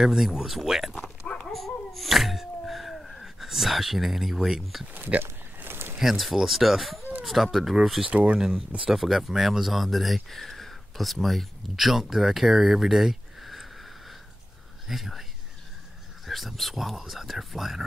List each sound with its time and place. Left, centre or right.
0.0 s speech: centre
1.2 s dog: left
1.5 s a sound: centre
5.2 s a sound: right
5.9 s speech: centre
8.0 s speech: right
8.4 s speech: centre
14.9 s speech: centre
16.3 s speech: centre